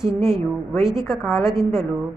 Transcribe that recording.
ಚಿಹ್ನೆಯು ವೈದಿಕ ಕಾಲದಿಂದಲೂ.